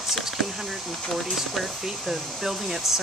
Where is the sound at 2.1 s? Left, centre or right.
Centre.